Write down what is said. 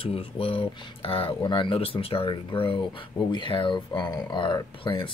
As well, when I noticed them starting to grow, where we have our plants.